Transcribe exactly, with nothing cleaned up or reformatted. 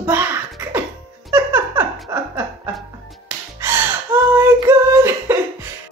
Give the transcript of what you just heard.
Back. Oh my God.